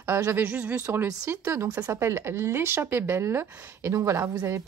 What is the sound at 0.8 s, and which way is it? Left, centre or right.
Speech, right.